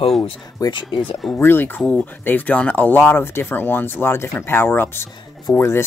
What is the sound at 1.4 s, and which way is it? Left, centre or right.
Speech, left.